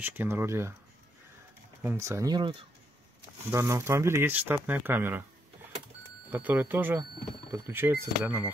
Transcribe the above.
На руле функционируют. В данном автомобиле есть штатная камера, которая тоже подключается к данному.